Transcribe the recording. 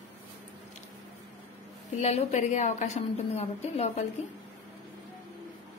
పిల్లలు పెరిగే అవకాశం ఉంటుంది కాబట్టి లోపలికి.